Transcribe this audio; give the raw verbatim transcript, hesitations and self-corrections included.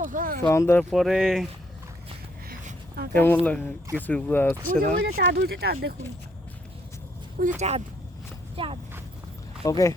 সন্ধ্যার পরে কেমন লাগে কিছু বোঝা যাচ্ছে না। ওই যে চাঁদ, ওই যে চাঁদ দেখুন, ওই যে চাঁদ, চাঁদ। ওকে।